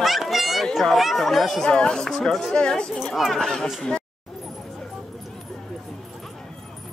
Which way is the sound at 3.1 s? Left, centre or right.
Centre.